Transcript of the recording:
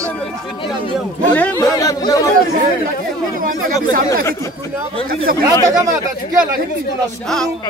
Hata kama atachukia, lakini tunashukuru.